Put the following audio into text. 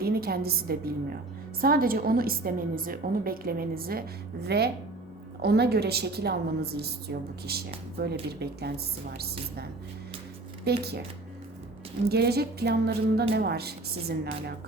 Kendisi de bilmiyor. Sadece onu istemenizi, onu beklemenizi ve ona göre şekil almanızı istiyor bu kişi. Böyle bir beklentisi var sizden. Peki, gelecek planlarında ne var sizinle alakalı?